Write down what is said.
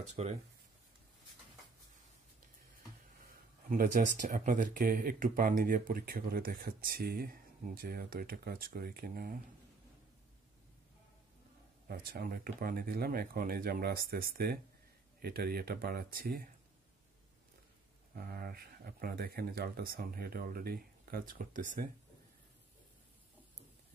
কাজ করে। আমরা জাস্ট আপনাদেরকে একটু পানি দিয়ে পরীক্ষা করে দেখাচ্ছি যে এটা কাজ করে কিনা। আচ্ছা, আমরা একটু পানি দিলাম। এখন এই যে আমরা আস্তে আস্তে এটার ইয়েটা বাড়াচ্ছি, আর আপনারা দেখেন যে আল্ট্রাসাউন্ড হেড অলরেডি কাজ করতেছে।